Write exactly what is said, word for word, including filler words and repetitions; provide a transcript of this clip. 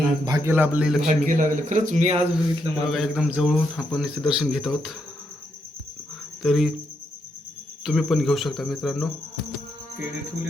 भाग्य लाभले लक्ष्मी. भाग्य लागलं खरंच, मी आज बघितलं. हे बघा, एकदम जवळून आपण इथे दर्शन घेत आहोत, तरी तुम्ही पण घेऊ शकता मित्रांनो. पेढे ठेवले.